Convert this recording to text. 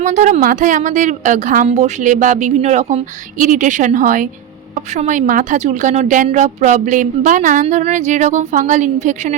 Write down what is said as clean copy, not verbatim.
যেমন ধরো মাথায় আমাদের ঘাম বসলে বা বিভিন্ন রকম ইরিটেশন হয়, সবসময় মাথা চুলকানো, ড্যান্ড্রফ প্রবলেম বা নানান ধরনের যেরকম ফাঙ্গাল ইনফেকশনের।